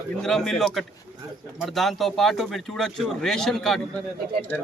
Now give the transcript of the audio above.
ఇందిరమ్మ ఇల్లు ఒకటి. మరి దాంతోపాటు మీరు చూడొచ్చు రేషన్ కార్డు.